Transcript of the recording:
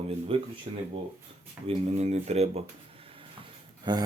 Він виключений, бо він мені не треба.